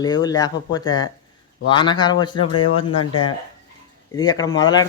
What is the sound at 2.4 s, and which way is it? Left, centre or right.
Speech, left.